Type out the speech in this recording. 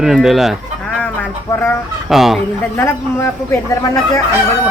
ഉണ്ട് അല്ലേ? ആ, മലപ്പുറം. ഇന്നലെ ഇപ്പൊ പെരിന്തൽമണ്ണക്ക് 50.